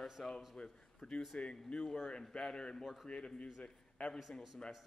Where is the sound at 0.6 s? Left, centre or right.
Left.